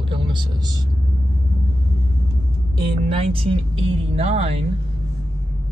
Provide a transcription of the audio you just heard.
Illnesses. In 1989,